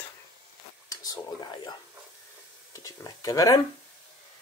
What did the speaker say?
Szolgálja. Kicsit megkeverem.